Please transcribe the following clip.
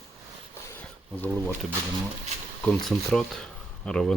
Заливати будемо концентрат.